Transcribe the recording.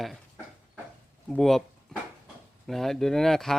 บวบ นะ ดูหน้าค้า